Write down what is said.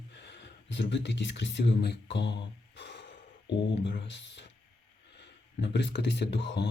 Зробити якийсь красивий мейкап, образ, набризкатися духами.